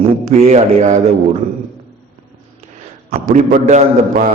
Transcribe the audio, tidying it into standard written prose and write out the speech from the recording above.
மூப்பே அடையாத ஊர். அப்படிப்பட்ட அந்த